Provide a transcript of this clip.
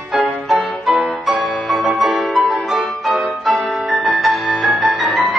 (no speech)